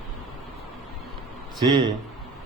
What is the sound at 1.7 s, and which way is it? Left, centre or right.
Speech, right.